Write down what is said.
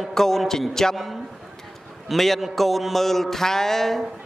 កូនចិញ្ចឹម មានកូនមើលថែ។